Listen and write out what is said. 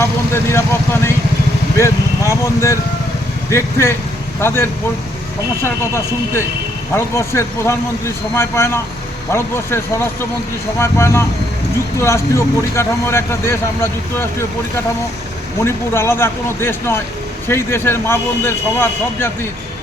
বোনদের নিরাপত্তা নেই। মা বোনদের দেখতে, তাদের সমস্যার কথা শুনতে ভারতবর্ষের প্রধানমন্ত্রী সময় পায় না, ভারতবর্ষের স্বরাষ্ট্রমন্ত্রী সময় পায় না। যুক্তরাষ্ট্রীয় পরিকাঠামোর একটা দেশ, আমরা যুক্তরাষ্ট্রীয় পরিকাঠামো, মণিপুর আলাদা কোনো দেশ নয়। সেই দেশের মা বোনদের সবার সব জাতির।